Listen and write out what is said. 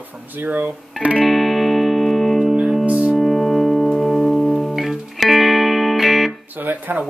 From 0 to max. So that kind of